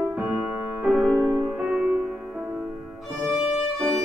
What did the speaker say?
(no speech)